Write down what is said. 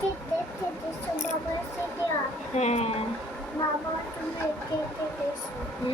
হ্যাঁ। বাবা, তুমি কেটে দিছো।